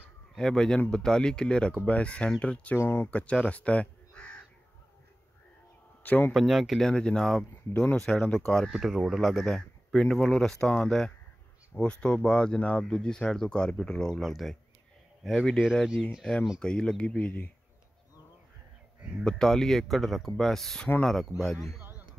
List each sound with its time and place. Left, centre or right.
0.4 s speech: centre
2.8 s speech: left
3.1 s speech: centre
6.0 s speech: left
6.3 s speech: centre
8.7 s speech: centre; by 17.5 s left
19.2 s speech: centre